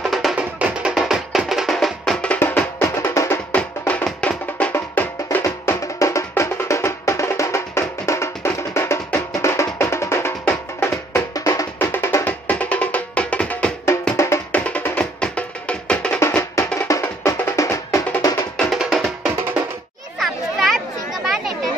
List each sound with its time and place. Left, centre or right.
0.1 s music: centre
0.4 s music: centre
2.2 s music: left
2.8 s music: left
3.5 s music: left
5.4 s music: left
11.3 s music: left
11.8 s music: left
12.3 s music: left
14.1 s music: left
14.5 s music: centre
16.5 s music: left
18.7 s music: centre
20.2 s a sound: centre